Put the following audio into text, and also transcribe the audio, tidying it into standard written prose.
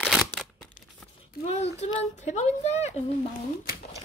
이번에도 뜨면 대박인데! 응, 망.